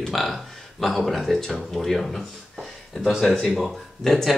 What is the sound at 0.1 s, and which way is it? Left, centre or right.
Speech, centre.